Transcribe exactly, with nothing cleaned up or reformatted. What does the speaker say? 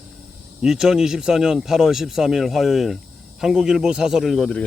이천이십사 년 팔월 십삼 일 화요일 한국일보 사설을 읽어드리겠습니다.